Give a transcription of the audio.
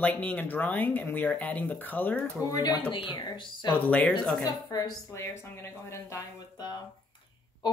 Lightening and drying, and we are adding the color. Well, we're doing layers. So oh, the layers? Okay. This is the first layer, so I'm gonna go ahead and dye with the